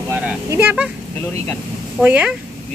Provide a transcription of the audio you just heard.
Ini apa? Telur ikan. Oh ya?